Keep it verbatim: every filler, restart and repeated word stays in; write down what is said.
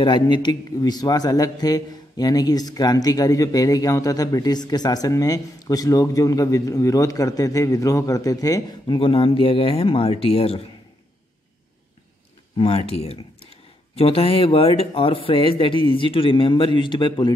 राजनीतिक विश्वास अलग थे, यानी कि इस क्रांतिकारी जो पहले क्या होता था ब्रिटिश के शासन में कुछ लोग जो उनका विरोध करते थे, विद्रोह करते थे, उनको नाम दिया गया है मार्टियर, मार्टियर। चौथा है word or phrase that is easy to remember used by.